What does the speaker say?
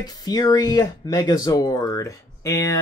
Fury Megazord. And